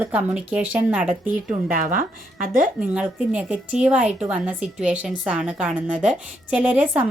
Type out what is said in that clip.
Communication നടത്തിയിട്ടുണ്ടാവാം. അത് നിങ്ങൾക്ക് നെഗറ്റീവായിട്ട് വന്ന സിറ്റുവേഷൻസ് ആണ് കാണുന്നത്. ചിലരെ.